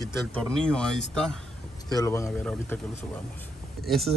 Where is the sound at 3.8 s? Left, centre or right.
Centre.